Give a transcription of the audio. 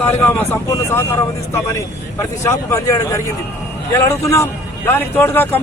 మా సంపూర్ణ సహకారం అందిస్తామని ప్రతి షాపు బంద్ చేయడం జరిగింది. ఇలా అడుగుతున్నాం, దానికి తోడుగా.